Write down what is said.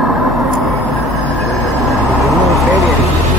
Feria.